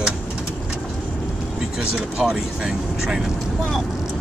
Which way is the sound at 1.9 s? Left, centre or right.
Centre.